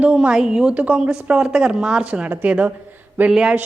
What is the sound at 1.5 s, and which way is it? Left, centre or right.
Speech, centre.